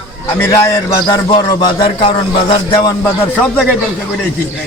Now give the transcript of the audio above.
আমি রায়ের বাজার, বড় বাজার, কারণ বাজার, দেওয়ান বাজার সব জায়গায় ব্যবসা করেছি।